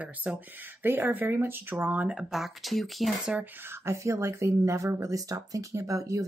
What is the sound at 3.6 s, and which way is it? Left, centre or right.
Speech, right.